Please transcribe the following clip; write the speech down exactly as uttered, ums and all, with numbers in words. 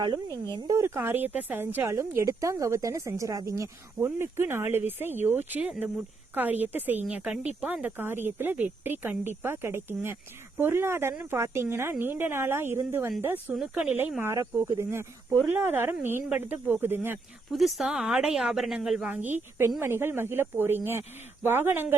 நீங்க எந்த ஒரு காரியத்தை செஞ்சாலும் எடுத்தாங்கவுத்தன்னு செஞ்சிடாதீங்க. ஒண்ணுக்கு நாலு விசை யோசிச்சு அந்த மு காரியத்தை செய்யுங்க. கண்டிப்பா அந்த காரியத்துல வெற்றி கண்டிப்பா கிடைக்குங்க. பொருளாதாரம்னு பாத்தீங்கன்னா நீண்ட நாளா இருந்து வந்த சுணுக்க நிலை மாறப்போகுதுங்க. பொருளாதாரம் மேம்படுத்த போகுதுங்க. புதுசா ஆடை ஆபரணங்கள் வாங்கி பெண்மணிகள் மகிழ போறீங்க. வாகனங்கள்.